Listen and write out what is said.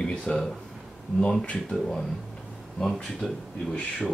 If it's a non-treated one, non-treated, it will show.